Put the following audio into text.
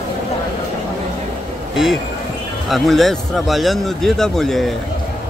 E as mulheres trabalhando no Dia da Mulher.